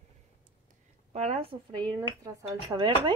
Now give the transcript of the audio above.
Para sofreír nuestra salsa verde.